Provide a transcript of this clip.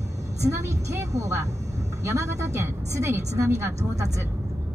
津波警報は山形県すでに津波が到達。